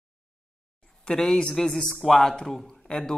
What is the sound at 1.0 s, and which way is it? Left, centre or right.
A man's voice, centre.